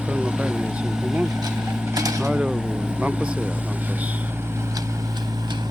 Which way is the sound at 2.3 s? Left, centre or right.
Centre.